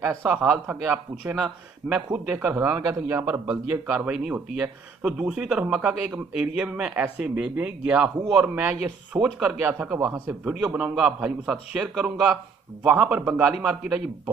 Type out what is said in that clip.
ऐसा हाल था कि आप पूछे ना, मैं खुद देखकर हैरान गया था कि यहाँ पर बल्दिया कार्रवाई नहीं होती है। तो दूसरी तरफ मक्का के एक एरिया में मैं ऐसे में भी गया हूँ और मैं ये सोच कर गया था कि वहां से वीडियो बनाऊंगा, आप भाइयों के साथ शेयर करूंगा। वहां पर बंगाली मार्केट है, ये।